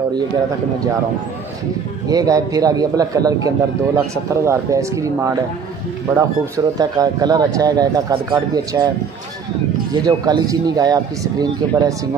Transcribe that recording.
और ये कह रहा था कि मैं जा रहा हूँ। ये गाय फिर आ गई ब्लैक कलर के अंदर, 2,70,000 रुपया इसकी डिमांड है। बड़ा खूबसूरत है, कलर अच्छा है गाय का, कद काठ भी अच्छा है। ये जो काली चीनी गाय आपकी स्क्रीन के ऊपर है, सिंगों।